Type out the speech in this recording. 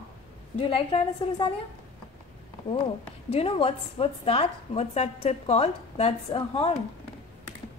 Do you like rhinoceros, Alia? Oh, do you know what's that? What's that tip called? That's a horn.